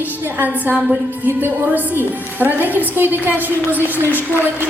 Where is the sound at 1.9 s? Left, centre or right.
Right.